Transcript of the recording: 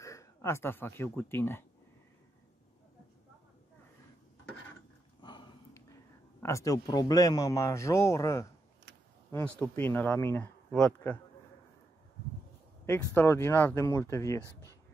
Asta fac eu cu tine. Asta e o problemă majoră în stupină la mine. Văd că extraordinar de multe viespi.